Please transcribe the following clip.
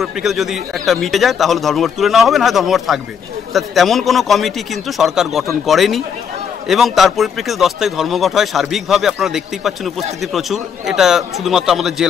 পরিপ্রেক্ষিতে যদি একটা মিটে যায় তাহলে ধর্মঘট তুলে নেওয়া হবে, না হয় ধর্মঘট থাকবে। তা তেমন কোনো কমিটি কিন্তু সরকার গঠন করেনি এবং তার পরিপ্রেক্ষিতে 10 তারিখ ধর্মঘট হয়। সার্বিকভাবে আপনারা দেখতেই পাচ্ছেন উপস্থিতি প্রচুর। এটা শুধুমাত্র আমাদের জেলা।